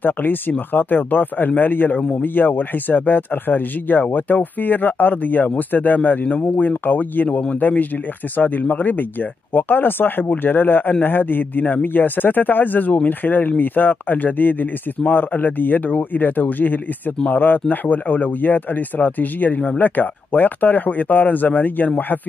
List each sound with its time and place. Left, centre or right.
0.0 s a man's voice: left